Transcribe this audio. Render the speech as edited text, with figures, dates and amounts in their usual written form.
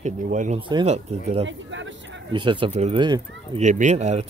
You why don't say nothing to them? You said something to me. You gave me an attitude.